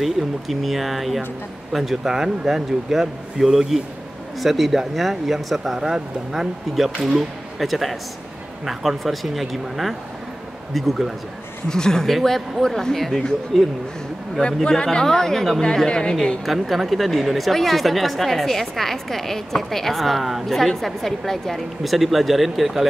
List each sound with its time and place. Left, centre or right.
0.0 s a man's voice: centre
11.7 s speech: centre
14.4 s speech: centre
16.4 s speech: centre